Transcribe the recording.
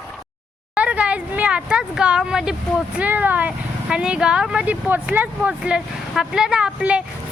तर गाईज, मी आताच गावामध्ये पोचलेलो आहे आणि गावामध्ये पोचल्याच पोचले आपल्याला आपले.